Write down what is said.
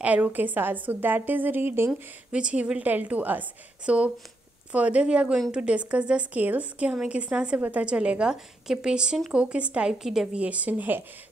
Arrow के साथ। So that is a reading which he will tell to us. So further we are going to discuss the scales कि हमें किस तरह से पता चलेगा कि पेशेंट को किस टाइप की डेविएशन है।